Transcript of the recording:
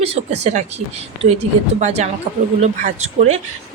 শোকেসে রাখি। তো এদিকে তো বা জামা কাপড়গুলো ভাঁজ করে।